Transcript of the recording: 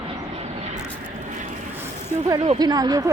อยู่เพื่อลูกพี่น้องอยู่เพื่อ